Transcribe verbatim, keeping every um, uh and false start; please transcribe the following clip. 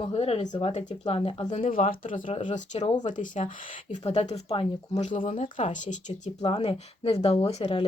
Могли реалізувати ті плани, але не варто розчаровуватися і впадати в паніку. Можливо, найкраще, що ті плани не вдалося реалізувати.